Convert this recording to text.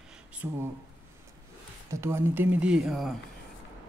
སོ་ད་ལྟོ་ཨ་ནི་སྟོན་མི་འདི་